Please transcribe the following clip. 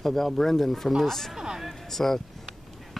About Brendan from this. So.